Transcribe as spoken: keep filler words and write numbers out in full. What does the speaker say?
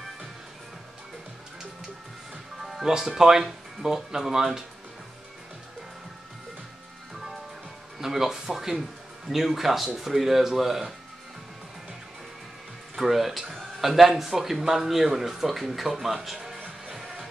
Lost a point, but never mind. And then we got fucking Newcastle three days later. Great. And then fucking Man U in a fucking cup match.